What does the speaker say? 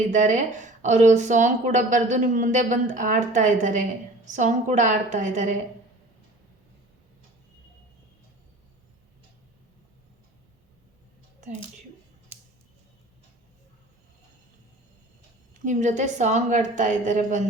ಇದ್ದಾರೆ. ಅವರು ಸಾಂಗ್ ಕೂಡ ಬರೆದು ನಿಮ್ಮ ಮುಂದೆ ಬಂದು ಆಡ್ತಾ ಇದ್ದಾರೆ, ಸಾಂಗ್ ಕೂಡ ಆಡ್ತಾ ಇದ್ದಾರೆ. Thank you. ನಿಮ್ಮ ಜೊತೆ ಸಾಂಗ್ ಆಡ್ತಾ ಇದ್ದಾರೆ ಬಂದು.